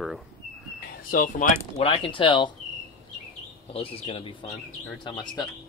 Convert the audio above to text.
So from what I can tell, well, this is going to be fun. Every time I step.